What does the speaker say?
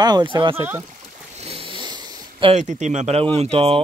Abajo él se va a secar. Ey, Titi, me pregunto.